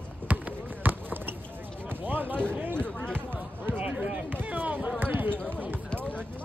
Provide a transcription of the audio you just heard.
One, nice game.